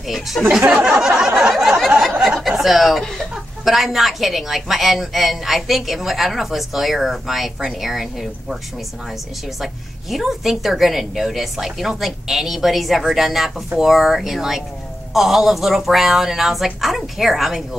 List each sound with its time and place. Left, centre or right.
0.1 s a woman's voice: centre
0.5 s speech: centre
1.5 s a sound: centre
2.2 s chuckle: centre
3.6 s a woman's voice: centre
9.6 s a woman's voice: centre